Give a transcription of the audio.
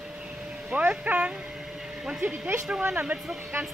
Wolfgang montiert die Dichtungen, damit es wirklich ganz